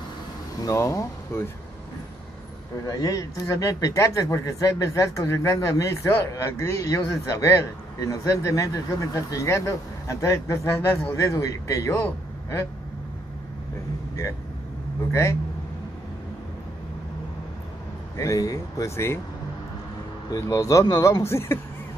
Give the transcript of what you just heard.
No, pues. Pues ahí tú también pecaste porque me estás cocinando a mí aquí yo sin saber, inocentemente tú me estás chingando, entonces tú estás más jodido que yo, ¿eh? Yeah. ¿Ok? Sí, pues sí. Pues los dos nos vamos a ir.